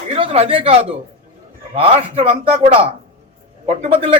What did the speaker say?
ఈ రోజున అదే కాదు, రాష్ట్రం అంతా కూడా పట్టుబద్దులే.